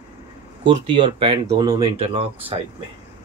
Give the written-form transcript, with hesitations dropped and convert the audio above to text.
कुर्ती और पैंट दोनों में इंटरलॉक साइड में।